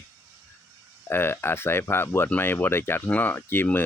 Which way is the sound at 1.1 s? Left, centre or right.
Left.